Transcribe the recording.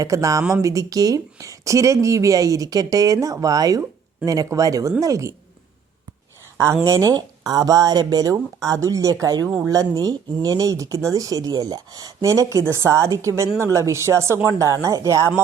നിനക്ക് നാമം വിധിക്കുകയും ചിരഞ്ജീവിയായി ഇരിക്കട്ടെ എന്ന് വായു നിനക്ക് വരവും നൽകി. അങ്ങനെ അപാരബലവും അതുല്യ കഴിവുമുള്ള നീ ഇങ്ങനെ ഇരിക്കുന്നത് ശരിയല്ല. നിനക്കിത് സാധിക്കുമെന്നുള്ള വിശ്വാസം കൊണ്ടാണ് രാമ.